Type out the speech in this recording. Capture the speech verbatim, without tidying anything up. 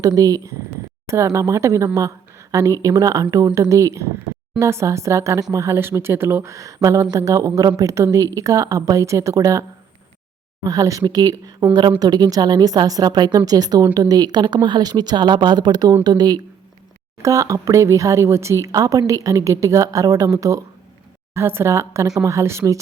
ఉంటుంది. నా మాట వినమ్మా అని యమున అంటూ ఉంటుంది. నా సహస్ర కనక మహాలక్ష్మి చేతిలో బలవంతంగా ఉంగరం పెడుతుంది. ఇక అబ్బాయి చేత కూడా మహాలక్ష్మికి ఉంగరం తొడిగించాలని సహస్ర ప్రయత్నం చేస్తూ ఉంటుంది. కనక మహాలక్ష్మి చాలా బాధపడుతూ ఉంటుంది. ఇంకా అప్పుడే విహారీ వచ్చి ఆపండి అని గట్టిగా అరవడంతో సహస్ర కనక మహాలక్ష్మి.